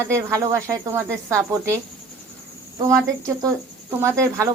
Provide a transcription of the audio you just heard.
তোমাদের ভালোবাসায়, তোমাদের সাপোর্টে, তোমাদের ভালো।